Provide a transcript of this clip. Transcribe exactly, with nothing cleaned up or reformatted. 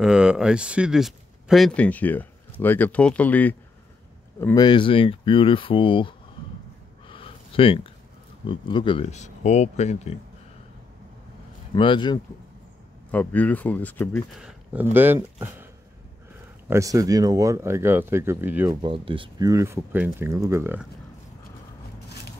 Uh, I see this painting here, like a totally amazing, beautiful thing. Look, look at this whole painting. Imagine how beautiful this could be. And then I said, you know what? I gotta take a video about this beautiful painting. Look at that.